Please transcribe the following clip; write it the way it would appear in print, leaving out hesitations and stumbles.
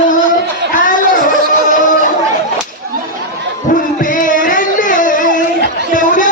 Hello, உன் பேரென்ன?